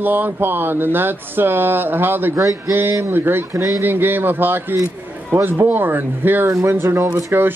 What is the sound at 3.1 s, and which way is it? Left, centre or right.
Speech, right.